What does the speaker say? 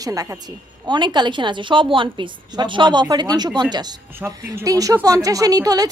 দেখাচ্ছি, অনেক কালেকশন আছে, সব one piece, but সব অফারে 350। সব 350-এ নিতে হলে।